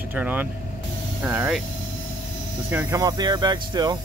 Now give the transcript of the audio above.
Should turn on. All right. So it's gonna come off the airbag still.